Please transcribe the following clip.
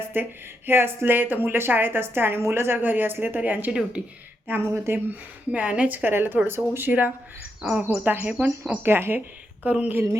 असते. हे असले तर मुलं शाळेत असते आणि मुलं जर घरी असले तर यांची ड्युटी, त्यामुळे ते मॅनेज करायला थोडंसं उशिरा होत आहे, पण ओके आहे, करून घेईल मी.